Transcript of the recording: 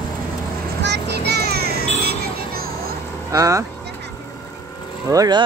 हो र।